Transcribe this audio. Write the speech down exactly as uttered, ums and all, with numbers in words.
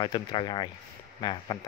ត្រឹមត្រូវហើយបាទប៉ុន្តែ។